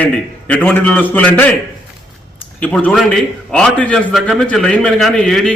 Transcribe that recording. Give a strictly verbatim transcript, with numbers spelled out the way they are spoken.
ఎటువంటి లొసుగులు అంటే ఇప్పుడు చూడండి, ఆర్టిజన్స్ దగ్గర నుంచి లైన్మెన్ కానీ ఏడీ.